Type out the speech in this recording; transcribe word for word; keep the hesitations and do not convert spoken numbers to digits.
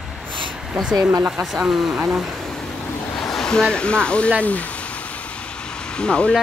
Kasi malakas ang ano, ma- maulan. Maulan.